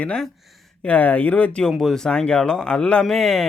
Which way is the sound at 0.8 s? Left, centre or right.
Left.